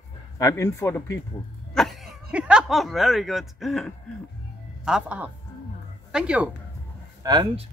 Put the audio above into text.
I'm in for the people. Oh, very good. Half, half. Thank you. And?